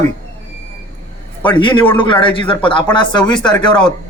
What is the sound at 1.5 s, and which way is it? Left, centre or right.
A man's voice, centre.